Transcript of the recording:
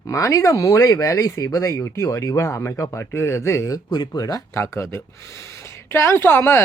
மனித மூளை வேலை செய்வதையொட்டி வடிவ அமைக்கப்பட்டது குறிப்பிடத்தக்கது. டிரான்ஸ்ஃபார்மர்.